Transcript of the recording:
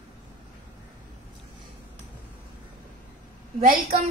Welcome.